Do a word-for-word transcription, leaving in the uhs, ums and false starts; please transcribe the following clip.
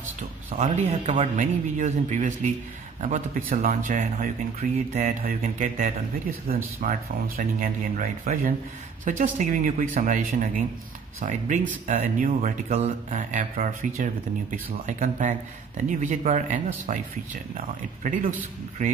Store. So already I have covered many videos in previously about the Pixel Launcher and how you can create that, how you can get that on various other smartphones running on the Android version. So just giving you a quick summarization again. So it brings a new vertical uh, app drawer feature with the new Pixel icon pack, the new widget bar and the swipe feature. Now it pretty looks great.